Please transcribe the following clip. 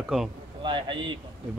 الله يحييكم.